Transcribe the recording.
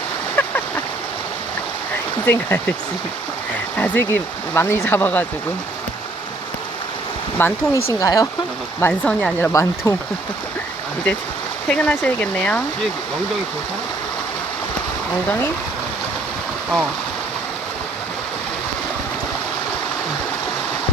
이젠 가야 되지. 다슬기 많이 잡아가지고. 만통이신가요? 만선이 아니라 만통. 이제 퇴근하셔야겠네요. 뒤에 엉덩이 괜찮아? 엉덩이? 어.